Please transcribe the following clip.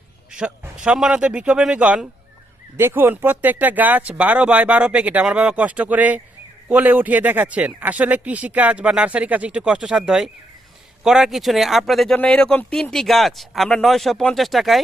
সম্মানিত বৃক্ষপ্রেমীগণ, দেখুন প্রত্যেকটা গাছ 12 বাই 12 প্যাকেট আমার বাবা কষ্ট করে কোলে উঠিয়ে দেখাচ্ছেন। আসলে কৃষিকাজ বা নার্সারি কাজ একটু কষ্টসাধ্য হয়, করার কিছু নেই। আপনাদের জন্য এরকম তিনটি গাছ আমরা 950 টাকায়।